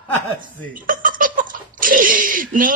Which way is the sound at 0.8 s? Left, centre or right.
Right.